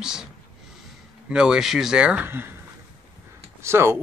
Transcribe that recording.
No issues there. So